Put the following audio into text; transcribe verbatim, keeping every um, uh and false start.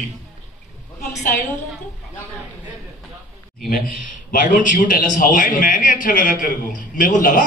हम साइड हो जाते। थी मैं। Why don't you tell us how? भाई, मैं नहीं अच्छा लगा तेरे को? मेरे को लगा।